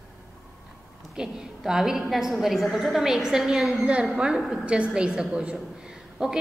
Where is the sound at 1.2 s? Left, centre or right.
Centre.